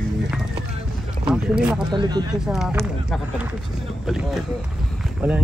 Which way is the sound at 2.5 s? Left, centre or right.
Centre.